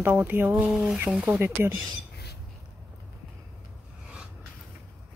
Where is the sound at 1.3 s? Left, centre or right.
Right.